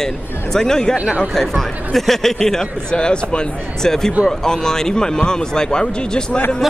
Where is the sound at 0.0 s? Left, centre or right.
Centre.